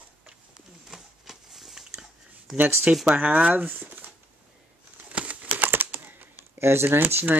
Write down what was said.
Next tape I have is a 19.